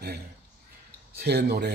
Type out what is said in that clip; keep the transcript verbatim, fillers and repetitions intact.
네. 새 노래.